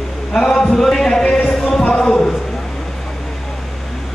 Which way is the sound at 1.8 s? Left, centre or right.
Centre.